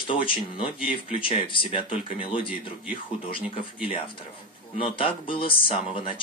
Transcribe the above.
Что очень многие включают в себя только мелодии других художников или авторов. Но так было с самого начала.